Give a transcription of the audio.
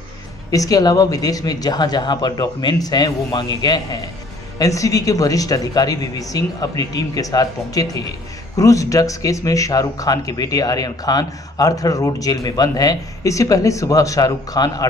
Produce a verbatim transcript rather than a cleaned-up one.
इसके अलावा विदेश में जहां जहां पर डॉक्यूमेंट्स हैं वो मांगे गए हैं। एनसीबी के वरिष्ठ अधिकारी वीवी सिंह अपनी टीम के साथ पहुंचे थे। Cruise drugs case में शाहरुख खान के बेटे Aryan Khan Arthur road jail में बंद हैं। इससे पहले सुबह शाहरुख खान।